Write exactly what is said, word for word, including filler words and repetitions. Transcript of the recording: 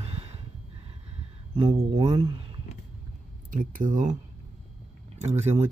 Mobil uno. Ahí quedó. Ahora sí vamos.